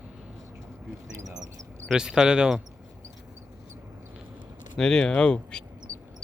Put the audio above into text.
Çok büyük değil abi. Resitale devam. Nereye? Yahu? Şşt.